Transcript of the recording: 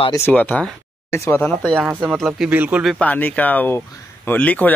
बारिश हुआ था ना, तो यहाँ से मतलब कि बिल्कुल भी पानी का वो लीक हो।